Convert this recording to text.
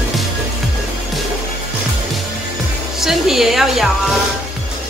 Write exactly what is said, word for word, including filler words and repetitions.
身体也要摇啊。